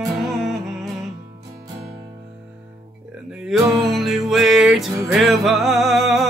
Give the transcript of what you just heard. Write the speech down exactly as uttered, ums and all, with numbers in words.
And the only way to heaven.